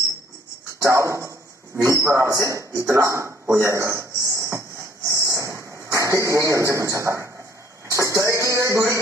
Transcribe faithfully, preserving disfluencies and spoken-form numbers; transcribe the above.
चाल वी बराबर से इतना हो जाएगा। ठीक, यही हमसे पूछा था। तय की गई दूरी।